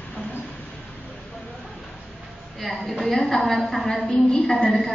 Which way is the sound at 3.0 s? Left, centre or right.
Centre.